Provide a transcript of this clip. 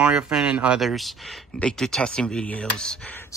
Mario Fan and others. They do testing videos.